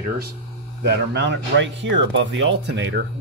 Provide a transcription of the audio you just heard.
That are mounted right here above the alternator.